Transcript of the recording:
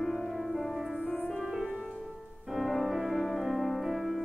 (no speech)